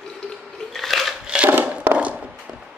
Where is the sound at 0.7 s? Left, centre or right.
Centre.